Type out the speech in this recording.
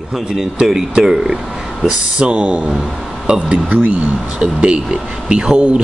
133rd, the Song of the Greaves of David. Behold.